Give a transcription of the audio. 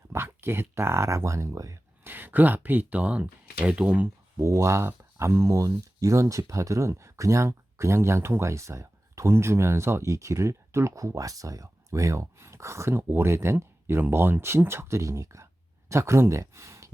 막게 했다라고 하는 거예요. 그 앞에 있던 에돔, 모압, 암몬 이런 지파들은 그냥 통과했어요. 돈 주면서 이 길을 뚫고 왔어요. 왜요? 큰 오래된 이런 먼 친척들이니까. 자, 그런데